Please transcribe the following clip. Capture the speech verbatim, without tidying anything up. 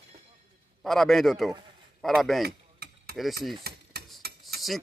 Parabéns, doutor. Parabéns por esses cinco.